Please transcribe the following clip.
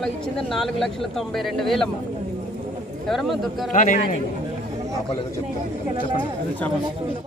ఇచ్చింది 4,92,000 అమ్మా. ఎవరమ్మా? దుర్గారావు. చెప్పండి.